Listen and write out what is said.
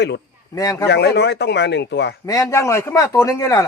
หลุด แมนครับ อย่างน้อยๆต้องมาหนึ่งตัว แมนอย่างหน่อยขึ้นมาตัวหนึงอยู่แล้วล่ะ